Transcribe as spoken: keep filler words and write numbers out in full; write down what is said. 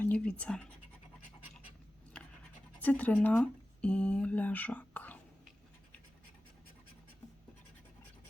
Nie widzę. Cytryna i leżak.